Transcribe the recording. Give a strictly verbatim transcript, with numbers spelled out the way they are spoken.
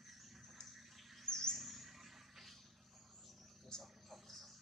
ទូរស័ព្ទធំ។